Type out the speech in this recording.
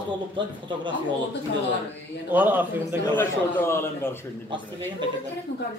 Olub da fotoqrafiya olub, Amma orada qalar. video olub. Yəni Onlar arxivində qalar. Elə ki, orada aləm qarışır indi. AzTV-nin bəlkə də. Tərəf müqavilə.